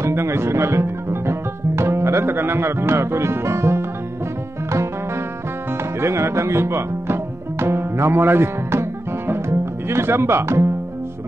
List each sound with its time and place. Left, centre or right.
0.0 s speech: right
5.9 s music: right